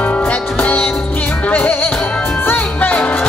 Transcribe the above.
That your man is giving. Sing, baby.